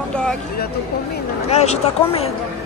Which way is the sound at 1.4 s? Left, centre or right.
Centre.